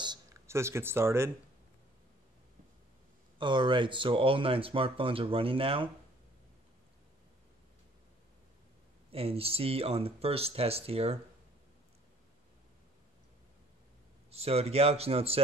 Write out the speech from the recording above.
So let's get started. Alright, so all 9 smartphones are running now. And you see on the first test here, so the Galaxy Note